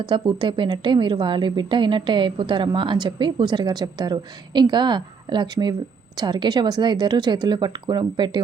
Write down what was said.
పూర్తయిపోయినట్టే, మీరు వాళ్ళ బిడ్డ అయినట్టే అయిపోతారమ్మా అని చెప్పి పూజారి గారు చెప్తారు. ఇంకా లక్ష్మి, చారుకేశ, వసుధ ఇద్దరు చేతులు పట్టుకుని పెట్టి.